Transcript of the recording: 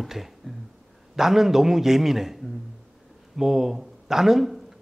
못해. 나는 너무 예민해. 뭐 나는.